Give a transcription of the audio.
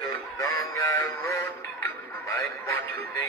A song I wrote, might want to sing.